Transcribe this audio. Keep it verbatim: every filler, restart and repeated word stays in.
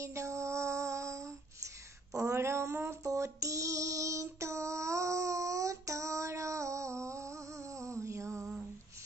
পৰম পতিত তৰয়।